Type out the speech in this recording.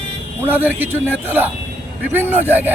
ওনাদের কিছু নেতারা বিভিন্ন জায়গায়।